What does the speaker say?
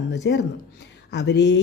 വന്നു ചേർന്നു. അവരെ.